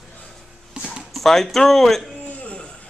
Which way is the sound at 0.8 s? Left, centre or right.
Centre.